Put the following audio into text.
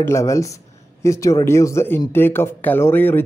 Levels is to reduce the intake of calorie-rich.